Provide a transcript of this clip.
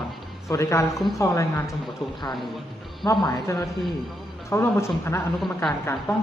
สวัสดิการและคุ้มครองแรงงานจังหวัดปทุมธานี มอบหมายให้เจ้าหน้าที่ เข้าร่วมประชุมคณะอนุกรรมการการป้อง